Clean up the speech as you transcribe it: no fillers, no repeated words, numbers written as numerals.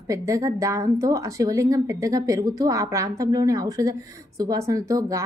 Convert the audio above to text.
పెద్దగా దాంతో ఆ శివలింగం పెద్దగా పెరుగుతూ ఆ ప్రాంతంలోని ఔషధ సువాసనలతో.